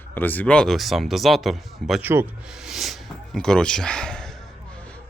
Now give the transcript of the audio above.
Розібрали ось сам дозатор, бачок. Ну, коротше.